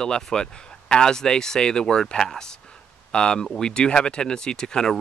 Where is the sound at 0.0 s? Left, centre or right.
Centre.